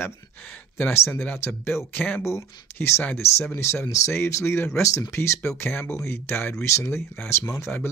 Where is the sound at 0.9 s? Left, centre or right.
Left.